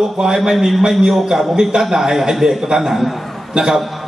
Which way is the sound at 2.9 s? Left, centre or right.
Centre.